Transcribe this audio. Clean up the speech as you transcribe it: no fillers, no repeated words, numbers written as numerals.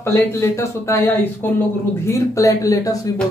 Platelets होता है, या इसको लोग रुधिर प्लेटलेट्स भी बोलते।